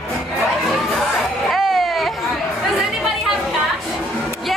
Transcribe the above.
Hey! Does anybody have cash?